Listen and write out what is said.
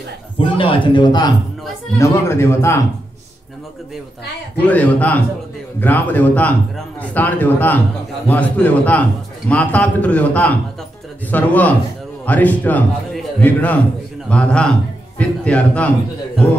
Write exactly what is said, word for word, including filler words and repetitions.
पुण्यवाचन देवता, नवग्रह देवता, नमक देवता, कुलदेवता, ग्रामदेवता, स्थान देवता, वास्तुदेवता, माता पितृदेवता, सर्व अरिष्ट विघ्न बाधा प्रीत्यर्थम.